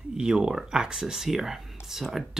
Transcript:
your axis here. So I